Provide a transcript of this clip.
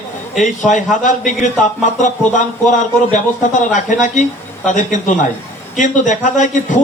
এই 6000 ডিগ্রি তাপমাত্রা প্রদান করার কোনো ব্যবস্থা তারা রাখে নাকি? তাদের কিন্তু নাই। কিন্তু দেখা যায় কি।